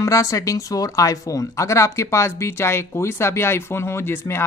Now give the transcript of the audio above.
Camera settings for iPhone. अगर आपके पास भी चाहे कोई सा भी आईफोन हो जिसमें।